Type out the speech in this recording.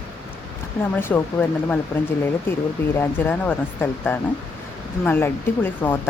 അപ്പോൾ നമ്മുടെ ഷോപ്പ് വരുന്നത് മലപ്പുറം ജില്ലയിലെ തിരൂർ ബീരാഞ്ചിറ എന്ന് പറഞ്ഞ സ്ഥലത്താണ്. ഇത് നല്ല അടിപൊളി ക്ലോത്ത്.